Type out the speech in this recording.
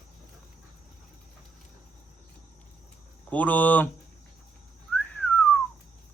구름.